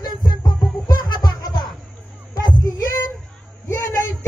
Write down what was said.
Leen seen bopp bu baax a baax a baax, parce que yéen yéenay.